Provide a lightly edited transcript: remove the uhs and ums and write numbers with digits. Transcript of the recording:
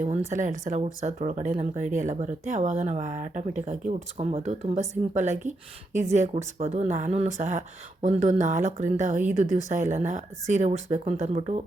ಒಂದು ಸಲ ಎರಡು ಸಲ ಉಡ್ಸೋದ್ರೊಳಗಡೆ ನಮ್ಗೆ ಐಡಿಯಾ ಎಲ್ಲ ಬರುತ್ತೆ. ಆವಾಗ ನಾವು ಆಟೋಮೆಟಿಕ್ಕಾಗಿ ಉಡ್ಸ್ಕೊಬೋದು. ತುಂಬ ಸಿಂಪಲಾಗಿ ಈಸಿಯಾಗಿ ಉಡ್ಸ್ಬೋದು. ನಾನು ಸಹ ಒಂದು 4ರಿಂದ 5 ದಿವಸ ಎಲ್ಲನ ಸೀರೆ ಉಡಿಸ್ಬೇಕು ಅಂತಂದ್ಬಿಟ್ಟು.